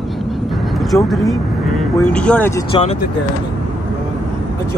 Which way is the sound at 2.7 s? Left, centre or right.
Left.